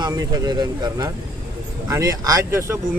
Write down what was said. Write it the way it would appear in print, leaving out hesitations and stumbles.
आम्ही सगळेजण करणार. आणि आज जसं भूमी.